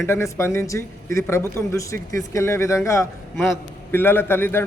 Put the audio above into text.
వెంటనే స్పందించి ఇది ప్రభుత్వం దృష్టికి తీసుకెళ్లే విధంగా మా పిల్లల తల్లిదండ్రులు.